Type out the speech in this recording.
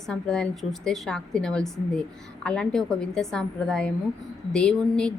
సాంప్రదాయాలను చూస్తే షాక్ తినవలసిందే. అలాంటి ఒక వింత సాంప్రదాయము దేవుణ్ణి.